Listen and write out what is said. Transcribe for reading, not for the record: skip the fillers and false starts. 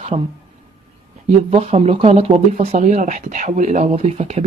يتضخم. لو كانت وظيفة صغيرة راح تتحول إلى وظيفة كبيرة.